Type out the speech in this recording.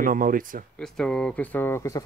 No, Maurizio? Questo.